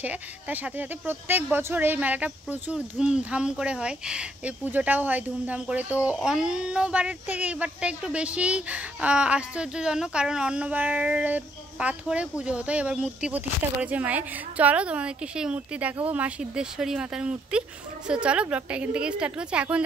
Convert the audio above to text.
তার সাথে সাথে প্রত্যেক বছর এই মেলাটা প্রচুর ধুমধাম করে হয়, এই পুজোটাও হয় ধুমধাম করে। তো অন্যবারের থেকে এইবারটা একটু বেশি আশ্চর্যজনক, কারণ অন্যবার পাথরে পুজো হতো, এবার মূর্তি প্রতিষ্ঠা করেছে মায়ের। চলো তোমাদেরকে সেই মূর্তি দেখাবো, মা সিদ্ধেশ্বরী মাতার মূর্তি। সো চলো ব্লগটা এখান থেকে স্টার্ট করছি। এখন।